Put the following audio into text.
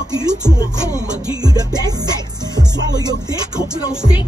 You to a coma, give you the best sex. Swallow your dick, hope it don't stick.